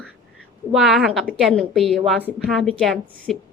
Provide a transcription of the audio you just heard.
วาห่างกับพี่แกน1 ปี วา15พี่แกน